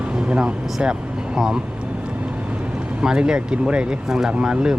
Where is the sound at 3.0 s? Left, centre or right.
Centre.